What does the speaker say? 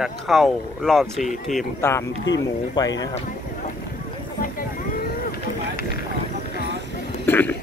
เข้ารอบ4ทีมตามพี่หมูไปนะครับ